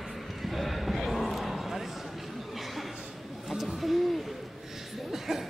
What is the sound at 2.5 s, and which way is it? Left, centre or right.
Chuckle, centre.